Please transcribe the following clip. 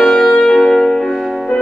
(no speech)